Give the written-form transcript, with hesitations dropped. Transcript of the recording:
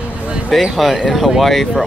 They hunt in Hawaii for